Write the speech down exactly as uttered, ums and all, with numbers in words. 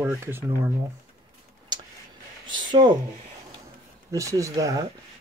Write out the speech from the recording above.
Work as normal. So, this is that.